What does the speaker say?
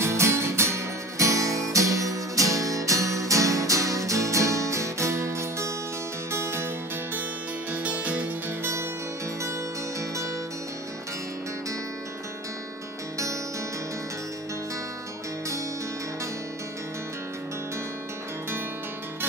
(no speech)